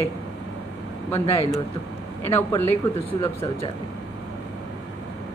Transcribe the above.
બંધાયેલું હતું, એના ઉપર લખ્યું હતું સુલભ શૌચાલય.